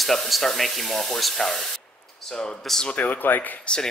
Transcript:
Up and start making more horsepower. So this is what they look like sitting.